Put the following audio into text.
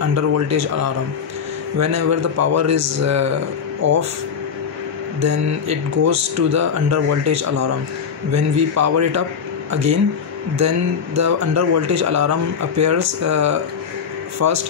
Undervoltage alarm. Whenever the power is off, then it goes to the undervoltage alarm. When we power it up again, then the undervoltage alarm appears first.